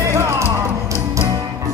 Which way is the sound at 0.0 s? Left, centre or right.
Right.